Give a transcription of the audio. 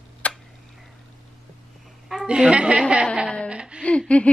Good job.